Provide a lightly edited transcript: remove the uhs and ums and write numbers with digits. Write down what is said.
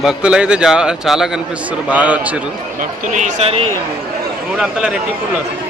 భక్తులు అయితే చాలా కనిపిస్తారు, బాగా వచ్చారు. భక్తులు ఈసారి మూడంతల రెట్టింపు ఉన్నారు.